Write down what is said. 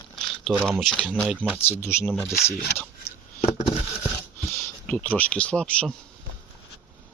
То рамочки, навіть матці дуже нема де сіяти. Тут трошки слабше.